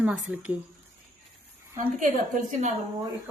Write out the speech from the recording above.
అసలుకి. అందుకే కదా తులసి నగరం.